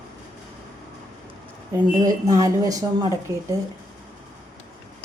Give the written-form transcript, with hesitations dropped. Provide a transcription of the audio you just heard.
നാല് വശവും മടക്കിയിട്ട്.